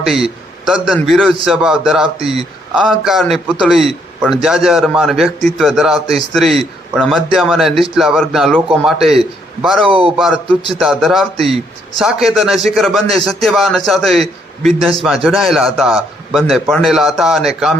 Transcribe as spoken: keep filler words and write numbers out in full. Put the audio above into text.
તદ્દન વિરોધ સ્વભાવ ધરાવતી, અહંકારની પૂતળી પણ જાજરમાન વ્યક્તિત્વ ધરાવતી સ્ત્રી, પણ મધ્યમ અને નીચલા વર્ગના લોકો માટે બારોબાર તુચ્છતા ધરાવતી. સાકેત અને શિખર બંને સત્યવાન સાથે બિઝનેસમાં જોડાયેલા હતા. બંને પરણેલા હતા અને કામ.